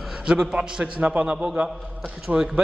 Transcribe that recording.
Żeby patrzeć na Pana Boga. Taki człowiek.